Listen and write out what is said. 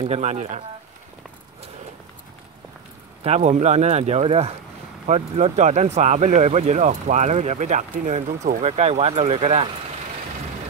กันมานี่แหละ ครับผมรอนั่นน่ะเดี๋ยว พอรถจอดด้านฝาไปเลยเพราะเดี๋ยวเราออกขวาแล้วก็เดี๋ยวไปดักที่เนินสูงๆใกล้ๆวัดเราเลยก็ได้